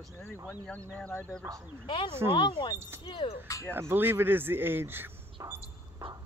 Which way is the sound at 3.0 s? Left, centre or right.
Left.